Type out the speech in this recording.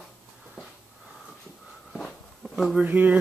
Over here.